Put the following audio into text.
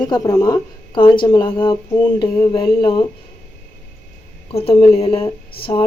அதுக்கப்புறமா காஞ்ச மிளகா, பூண்டு, வெல்லம், கொத்தமல்லி இலை, சால்ட்.